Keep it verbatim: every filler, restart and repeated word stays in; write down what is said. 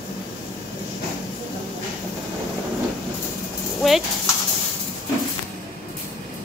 Wait.